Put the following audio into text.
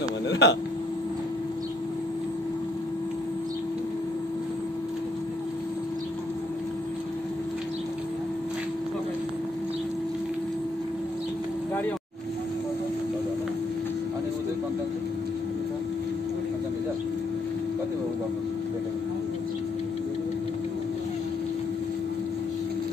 भनेर। अनि ऊ चाहिँ कन्चान कति भयो?